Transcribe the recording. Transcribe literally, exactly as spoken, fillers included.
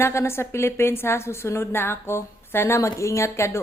Na ka na sa Philippines ha, susunod na ako. Sana mag-ingat ka doon.